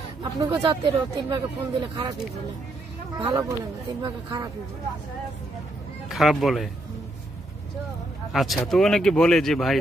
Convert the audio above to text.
আপনাকে জাতেরও তিন ভাগে ফোন দিলে খারাপই বলে, ভালো বলে না, তিন ভাগে খারাপই বলে। খারাপ বলে। আচ্ছা, তো অনেকে বলে যে ভাই।